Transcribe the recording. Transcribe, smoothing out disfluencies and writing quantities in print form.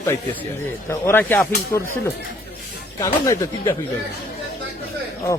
পাইতেছি। জি, তা ওরা কি আপিল করছিল? কাগজ নাই তো, কি আপিল করবে? ও।